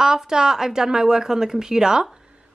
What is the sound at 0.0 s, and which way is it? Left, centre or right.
A woman's voice, centre.